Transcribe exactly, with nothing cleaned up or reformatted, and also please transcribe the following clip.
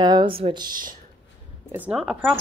Which is not a problem.